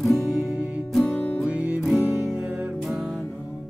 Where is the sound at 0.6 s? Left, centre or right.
Right.